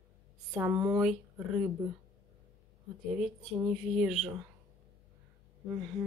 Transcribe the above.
самой рыбы. Вот я, видите, не вижу. Угу.